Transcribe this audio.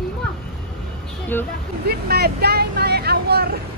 With my guy, my hour.